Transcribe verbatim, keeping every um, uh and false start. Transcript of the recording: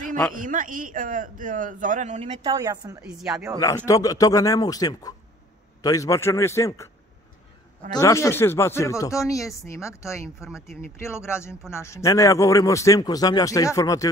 Ima, ima i e, Zoran Unimetal, ja sam izjavila. Da, toga, toga nema u snimku. To je izbačeno iz snimka. Zašto ste izbacili to? Prvo, to nije snimak, to je informativni prilog rađen po našim... Ne, ne, ja govorim o snimku, znam ja šta je informativni.